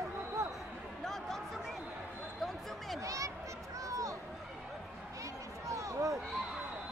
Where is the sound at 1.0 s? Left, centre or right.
Centre.